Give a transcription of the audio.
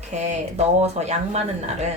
이렇게 넣어서 양 많은 날은.